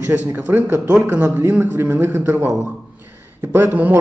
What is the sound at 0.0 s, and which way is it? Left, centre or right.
A man's voice, right.